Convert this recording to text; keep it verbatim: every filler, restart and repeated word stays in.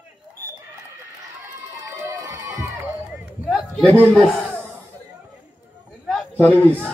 നബീലിന്റെ service.